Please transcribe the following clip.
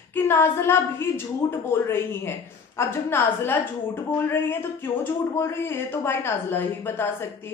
कि नाज़िला भी झूठ बोल रही है। अब जब नाज़िला झूठ बोल रही है तो क्यों झूठ बोल रही है ये तो भाई नाज़िला ही बता सकती।